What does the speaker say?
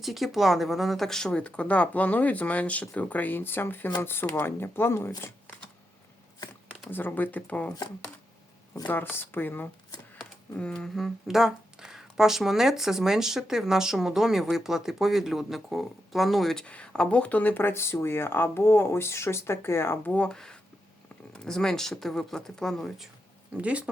Тільки плани, воно не так швидко. Да, планують зменшити українцям фінансування. Планують зробити по удар в спину. Угу. Да. Паж монет — це зменшити в нашому домі виплати по відлюднику. Планують або хто не працює, або ось щось таке, або зменшити виплати планують. Дійсно.